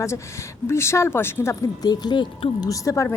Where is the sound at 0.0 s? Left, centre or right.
Left.